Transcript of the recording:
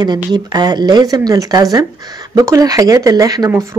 يبقى لازم نلتزم بكل الحاجات اللي إحنا مفروض.